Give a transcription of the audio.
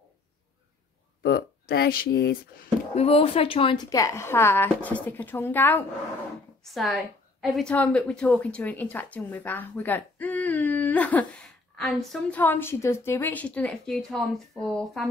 But there she is. We were also trying to get her to stick her tongue out. So every time that we're talking to her and interacting with her, we go, mmm. And sometimes she does do it. She's done it a few times for family.